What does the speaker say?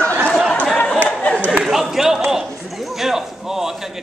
Get off! Get off! Get off! Oh, I can't get.